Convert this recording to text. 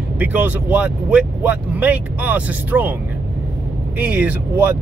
Because what make us strong is what